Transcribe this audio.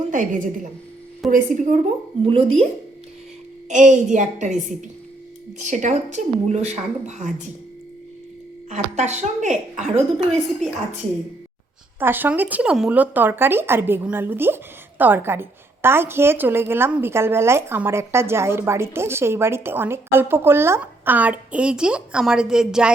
তাই ভেজে দিলাম। রেসিপি করব মূলো দিয়ে। এই যে একটা রেসিপি, সেটা হচ্ছে মূলো শাক ভাজি। আর তার সঙ্গে আরও দুটো রেসিপি আছে। তার সঙ্গে ছিল মূলোর তরকারি আর বেগুন আলু দিয়ে তরকারি। তাই খেয়ে চলে গেলাম বিকালবেলায় আমার একটা জায়ের বাড়িতে। সেই বাড়িতে অনেক গল্প করলাম। আর এই যে আমার যে জায়ের।